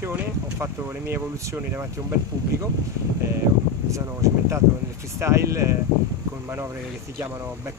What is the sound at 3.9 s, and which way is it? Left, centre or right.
Speech, right.